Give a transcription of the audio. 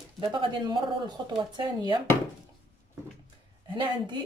دابا غادي نمروا للخطوة الثانية. هنا عندي.